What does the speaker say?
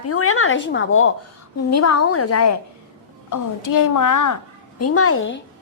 ဘီယိုထဲမှာပဲရှိမှာပေါ့။နေပါအောင်ယောက်ျားရဲ့။အော်ဒီအိမ်မှာမိန်းမရဲ့။